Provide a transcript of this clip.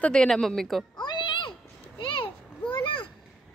तो देना मम्मी को। वो ना।